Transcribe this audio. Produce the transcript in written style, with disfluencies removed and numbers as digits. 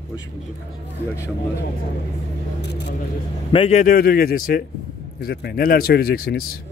Hoş bulduk. İyi akşamlar. MGD Ödül Gecesi. İzzet Bey, neler söyleyeceksiniz?